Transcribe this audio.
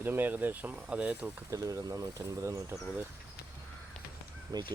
ഇതും ഏകദേശം അതേ തൂക്കത്തിൽ വരുന്ന 150 160 മീറ്റ്.